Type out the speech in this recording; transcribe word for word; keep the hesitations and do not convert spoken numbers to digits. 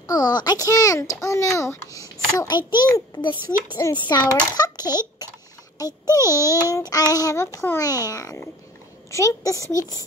Oh, I can't. Oh no. So I think the sweet and sour cupcake. I think I have a plan. Drink the sweets.